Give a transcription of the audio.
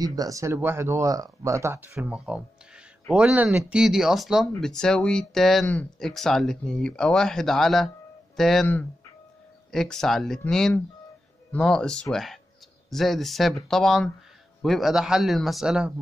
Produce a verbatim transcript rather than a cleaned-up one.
بقى سالب واحد، هو بقى تحت في المقام. وقلنا ان ال t دي أصلا بتساوي tan x على الاتنين، يبقى واحد على tan x على الاتنين ناقص واحد زائد الثابت طبعا، ويبقى ده حل المسألة.